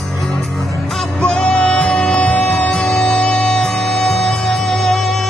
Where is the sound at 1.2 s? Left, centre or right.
Centre.